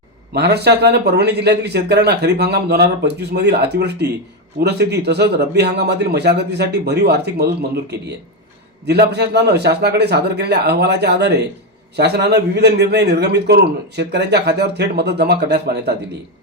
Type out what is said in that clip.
महाराष्ट्र शासनाने परभणी जिल्ह्यातील शेतकऱ्यांना खरीप हंगाम 2025 मधील अतिवृष्टी, पूरस्थिती तसंच रब्बी हंगामातील मशागतीसाठी भरीव आर्थिक मदत मंजूर केली आहे. जिल्हा प्रशासनानं शासनाकडे सादर केलेल्या अहवालाच्या आधारे शासनानं विविध निर्णय निर्गमित करून शेतकऱ्यांच्या खात्यावर थेट मदत जमा करण्यास मान्यता दिली.